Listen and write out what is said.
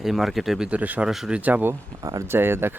এই মার্কেটের ভিতরে সরাসরি যাব আর যাইয়ে দেখা।